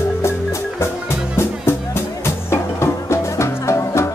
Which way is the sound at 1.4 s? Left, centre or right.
Left.